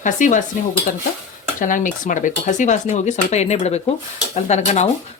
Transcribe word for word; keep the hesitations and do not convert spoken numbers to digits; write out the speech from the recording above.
ಹಸಿ ವಾಸನೆ ಹೋಗೋ ತನಕ ಚೆನ್ನಾಗಿ ಮಿಕ್ಸ್ ಮಾಡಬೇಕು. ಹಸಿ ವಾಸನೆ ಹೋಗಿ ಸ್ವಲ್ಪ ಎಣ್ಣೆ ಬಿಡಬೇಕು. ಅಲ್ಲಿ ತನಕ ನಾವು.